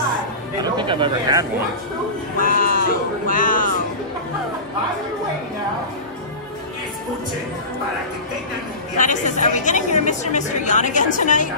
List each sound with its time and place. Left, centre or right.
0.7 s speech: centre
2.4 s a woman's voice: left
8.9 s a woman's voice: left